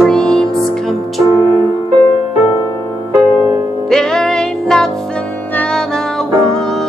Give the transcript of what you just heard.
Dreams come true. There ain't nothing that I